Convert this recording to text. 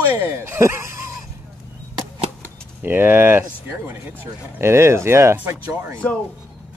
It. Yes. It's scary when it hits your head. It is, yeah. It's like jarring. So.